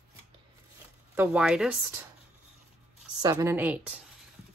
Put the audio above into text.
The widest, 7 and 8.